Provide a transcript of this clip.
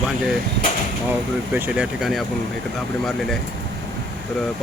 भांजे मावा स्पेशल या ठिकाणी आपण एक झापडी मारलेली आहे. तर.